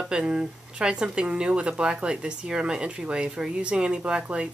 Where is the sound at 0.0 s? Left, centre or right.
Centre.